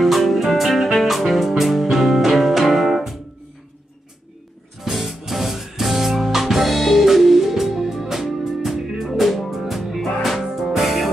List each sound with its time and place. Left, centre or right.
0.0 s music: centre
4.8 s music: centre